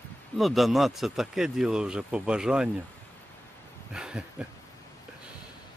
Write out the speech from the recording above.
Ну, донат — це таке діло вже по бажанню.